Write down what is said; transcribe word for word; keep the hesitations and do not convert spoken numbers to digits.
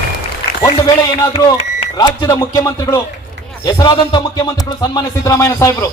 ಒಂದು ವೇಳೆ ಏನಾದ್ರೂ ರಾಜ್ಯದ ಮುಖ್ಯಮಂತ್ರಿಗಳು, ಹೆಸರಾದಂತ ಮುಖ್ಯಮಂತ್ರಿಗಳು ಸನ್ಮಾನ್ಯ ಸಿದ್ದರಾಮಯ್ಯ ಸಾಹೇಬರು.